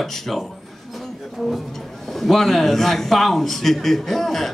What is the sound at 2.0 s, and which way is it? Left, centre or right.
A man's voice, centre.